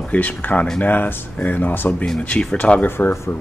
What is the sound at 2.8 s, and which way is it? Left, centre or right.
Speech, left.